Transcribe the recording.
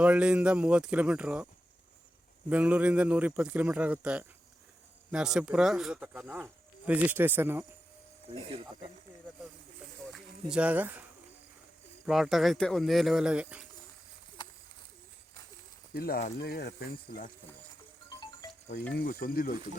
ಹಳ್ಳಿಯಿಂದ 30 ಕಿಲೋಮೀಟ್ರು, ಬೆಂಗಳೂರಿಂದ 120 ಕಿಲೋಮೀಟ್ರ್ ಆಗುತ್ತೆ. ನರಸೀಪುರ ರಿಜಿಸ್ಟ್ರೇಷನು. ಜಾಗ ಪ್ಲಾಟ್ ಆಗೈತೆ ಒಂದೇ ಲೆವೆಲಾಗೆ. ಇಲ್ಲ, ಅಲ್ಲಿಗೆ ಫೆನ್ಸ್ ಲಾಸ್ಟ್ ಅಲ್ವಾ? ಹಿಂಗು ಸೊಂದಿಲ್ ಹೋಯ್ತದ.